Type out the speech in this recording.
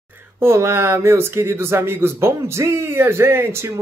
Olá, meus queridos amigos, bom dia, gente!